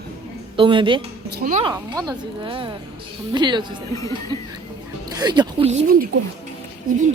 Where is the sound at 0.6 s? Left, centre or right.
Centre.